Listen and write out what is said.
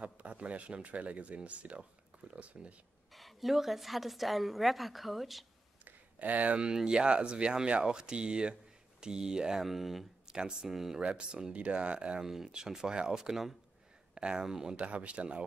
Hat man ja schon im Trailer gesehen, das sieht auch cool aus, finde ich. Loris, hattest du einen Rapper-Coach? Ja, also wir haben ja auch die ganzen Raps und Lieder schon vorher aufgenommen. Und da habe ich dann auch